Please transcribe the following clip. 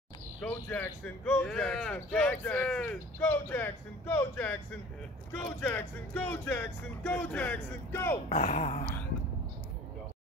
Go Jackson, go Jackson, go Jackson, go Jackson, go Jackson, go Jackson, go Jackson, go Jackson, go! Ah.